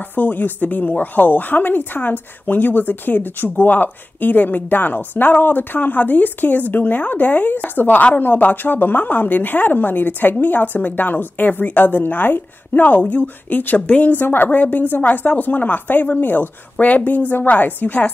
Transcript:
Food used to be more whole. How many times when you was a kid did you go out eat at McDonald's? Not all the time how these kids do nowadays. First of all, I don't know about y'all, but my mom didn't have the money to take me out to McDonald's every other night. No, you eat your beans and rice, red beans and rice. That was one of my favorite meals. Red beans and rice. You had